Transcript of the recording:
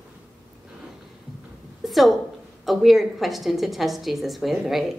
So, a weird question to test Jesus with, right?